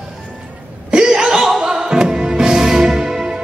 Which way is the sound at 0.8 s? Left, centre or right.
Centre.